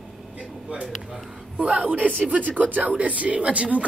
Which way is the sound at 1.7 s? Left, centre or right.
Right.